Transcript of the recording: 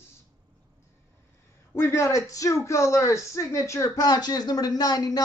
We've got a two-color signature patches, number to 99.